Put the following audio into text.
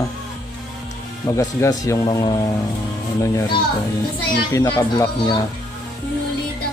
Magasgas yung mga ano niya rito, yung pinaka-block niya.